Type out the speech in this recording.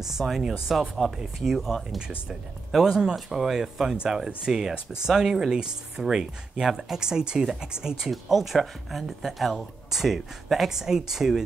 Sign yourself up if you are interested. There wasn't much by way of phones out at CES, but Sony released three. You have the XA2, the XA2 Ultra, and the L2. The XA2